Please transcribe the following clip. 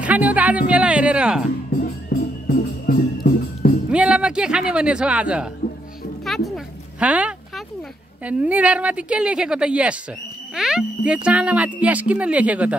खाने हो त आज मेला हेरेर? मेलामा के खाने भन्ने छौ आज? निधारमाथि के लेखेको त यस? त्यो चानामाथि यस किन लेखेको त?